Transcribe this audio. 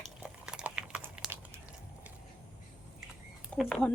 খুব ঘন।